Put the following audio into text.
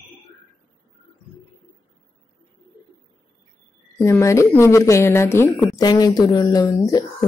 இந்த மாதிரி மீதி இருக்க எல்லாத்தையும் தேங்காய் துருவலில் வந்து.